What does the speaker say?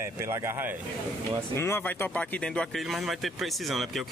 É, pela garra é. Uma vai topar aqui dentro do acrílico, mas não vai ter precisão, né? Porque o que